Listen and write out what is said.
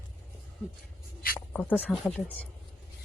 কত শাঁখা রয়েছে।